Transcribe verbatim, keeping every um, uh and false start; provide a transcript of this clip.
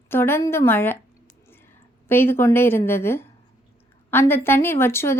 தொடர்ந்து மழை பெய்து கொண்டே இருந்தது. அந்த தண்ணீர் வற்றுவது.